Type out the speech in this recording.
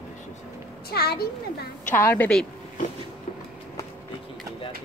Çağırayım mı ben? Çağır bebeğim.